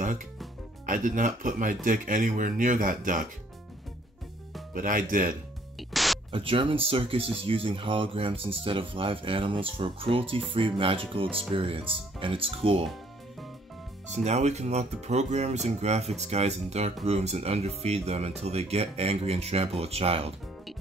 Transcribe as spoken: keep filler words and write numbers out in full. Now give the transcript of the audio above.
Duck? I did not put my dick anywhere near that duck. But I did. A German circus is using holograms instead of live animals for a cruelty-free magical experience, and it's cool. So now we can lock the programmers and graphics guys in dark rooms and underfeed them until they get angry and trample a child.